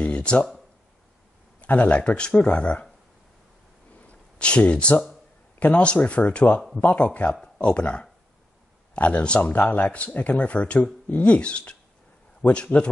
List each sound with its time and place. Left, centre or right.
0.0 s a sound: centre
1.6 s speech: left
4.1 s speech: centre
9.5 s speech: left